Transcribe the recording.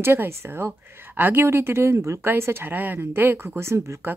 문제가 있어요. 아기 오리들은 물가에서 자라야 하는데 그곳은 물가가